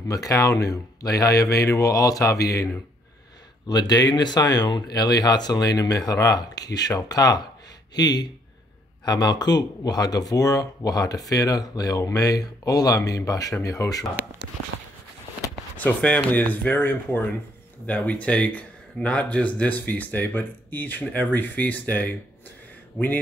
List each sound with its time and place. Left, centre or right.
0.1 s speech: left
3.6 s speech: left
8.0 s speech: left
15.8 s speech: left